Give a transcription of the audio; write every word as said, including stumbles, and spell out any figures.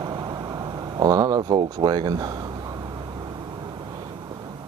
On another Volkswagen.